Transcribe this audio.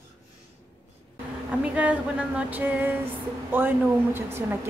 Amigas, buenas noches. Hoy no hubo mucha acción aquí.